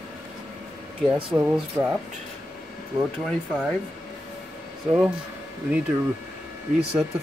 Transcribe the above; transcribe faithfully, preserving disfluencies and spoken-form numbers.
Gas levels dropped below twenty-five. So we need to reset the